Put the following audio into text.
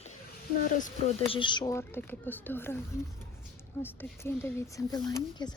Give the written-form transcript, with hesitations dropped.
На розпродажі шортики по 100 гривень. Ось такі, дивіться, біленькі.